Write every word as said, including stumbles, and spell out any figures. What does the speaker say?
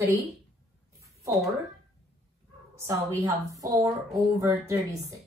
three, four. So we have four over thirty-six.